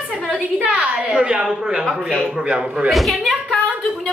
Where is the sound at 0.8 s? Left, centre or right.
Right.